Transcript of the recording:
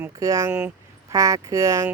เครื่อง ผ่าเครื่อง